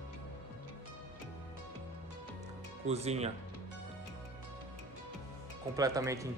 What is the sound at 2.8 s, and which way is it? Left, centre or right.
Speech, centre.